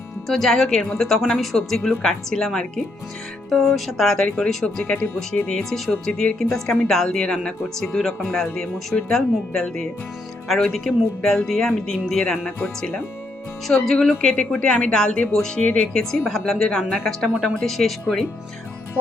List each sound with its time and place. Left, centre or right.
0.3 s a woman's voice: centre
14.2 s a woman's voice: centre
15.6 s speech: left
15.9 s a woman's voice: centre